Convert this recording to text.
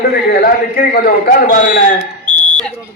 எல்லாரும் நிக்கிறீங்க, கொஞ்சம் உட்கார்ந்து பாருங்களேன்.